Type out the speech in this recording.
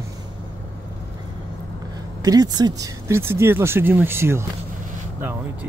30, 39 лошадиных сил. Да, видите,